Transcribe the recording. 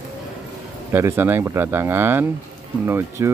Dari sana yang berdatangan menuju